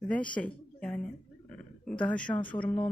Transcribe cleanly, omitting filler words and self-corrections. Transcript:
Ve şey yani daha şu an sorumlu.